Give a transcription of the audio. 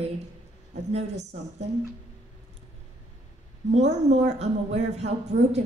I've noticed something. More and more I'm aware of how broken